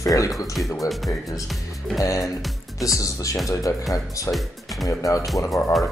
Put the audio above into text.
Fairly quickly the web pages, and this is the Shenzai.com site coming up now to one of our articles.